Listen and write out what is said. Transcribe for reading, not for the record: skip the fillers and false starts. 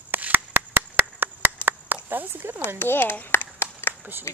That was a good one. Yeah.